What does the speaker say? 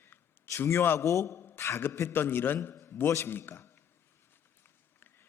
중요하고 다급했던 일은 무엇입니까?